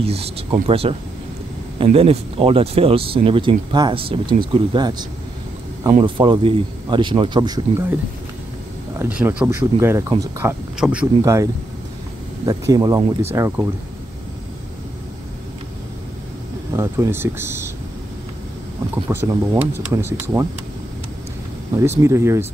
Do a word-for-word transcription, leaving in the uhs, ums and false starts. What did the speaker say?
Compressor. And then if all that fails and everything passed, everything is good with that, I'm gonna follow the additional troubleshooting guide. Additional troubleshooting guide that comes troubleshooting guide that came along with this error code. Uh, twenty-six on compressor number one, so twenty-six one. Now this meter here is